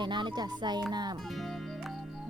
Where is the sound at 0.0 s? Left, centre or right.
Centre.